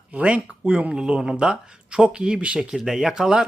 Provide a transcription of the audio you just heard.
Renk uyumluluğunu da çok iyi bir şekilde yakalar.